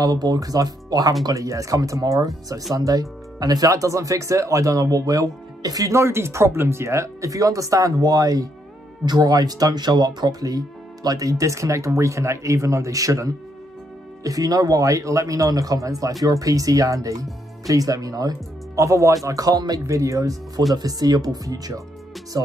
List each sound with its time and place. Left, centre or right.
0.0 s speech: right
5.9 s speech: right